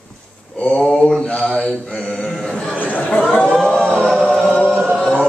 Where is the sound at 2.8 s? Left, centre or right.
Left.